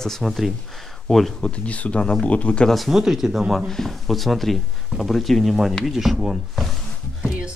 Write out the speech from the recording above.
Смотри, Оль, вот иди сюда. Вот вы когда смотрите дома, вот смотри, обрати внимание, видишь, вон. Крест.